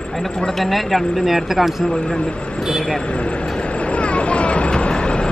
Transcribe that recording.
അതിന്റെ കൂടെ തന്നെ രണ്ട് നേരത്തെ കാണിച്ചത് പോലെ രണ്ട് ചെറിയ ക്യാരറ്റുകളുണ്ട്.